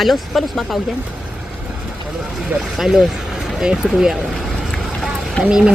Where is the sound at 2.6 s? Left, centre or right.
Centre.